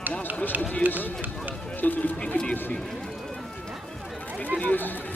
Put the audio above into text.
Naast musketiers zult u de piekeniers zien. Piekeniers.